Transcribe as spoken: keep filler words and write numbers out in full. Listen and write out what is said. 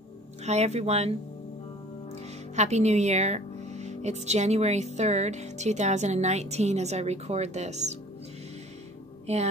Hi everyone. Happy New Year. It's January third, two thousand nineteen as I record this. And